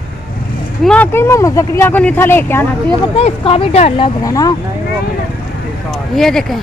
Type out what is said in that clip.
ना कहीं मोहम्मद ज़करिया को नहीं था लेके आना चाहिए, पता है इसका भी डर लग रहा ना। ये देखें।